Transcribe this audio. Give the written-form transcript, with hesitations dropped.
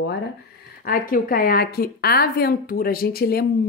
Aqui o caiaque Aventura, gente, ele é